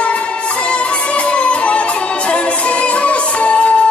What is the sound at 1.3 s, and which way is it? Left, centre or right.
Music, left.